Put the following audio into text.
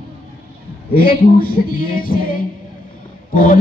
21 দিয়েছে।